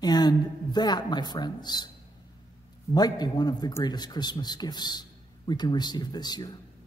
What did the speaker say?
And that, my friends, might be one of the greatest Christmas gifts we can receive this year.